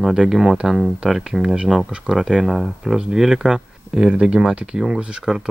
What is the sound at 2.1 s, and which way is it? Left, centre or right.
Speech, right.